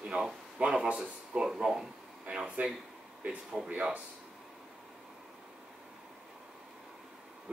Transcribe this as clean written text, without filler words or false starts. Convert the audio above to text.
You know, one of us has got it wrong, and I think it's probably us.